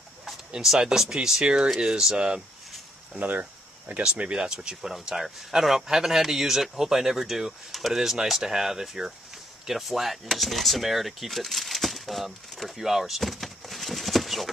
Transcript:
Inside this piece here is another, I guess maybe that's what you put on the tire. I don't know, haven't had to use it, hope I never do, but it is nice to have if you get a flat, you just need some air to keep it for a few hours. So.